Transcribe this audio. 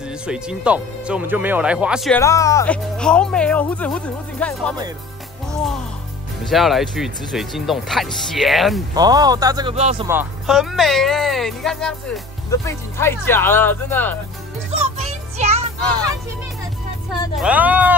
紫水晶洞，所以我们就没有来滑雪啦。哎，好美哦，胡子胡子胡子，你看超美的，哇！我们现在要来去紫水晶洞探险哦。搭这个不知道什么，很美哎，你看这样子，你的背景太假了，真的。你说背景假？你看前面的车车的。啊。